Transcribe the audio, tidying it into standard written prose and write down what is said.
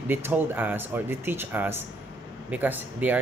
They told us or they teach us because they are.